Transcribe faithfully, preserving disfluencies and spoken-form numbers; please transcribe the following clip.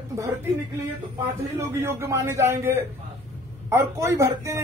भर्ती निकली है तो पांच ही लोग योग्य माने जाएंगे और कोई भर्ती।